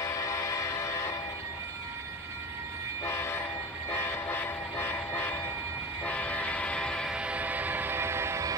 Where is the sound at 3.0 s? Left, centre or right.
Left; by 7.1 s centre.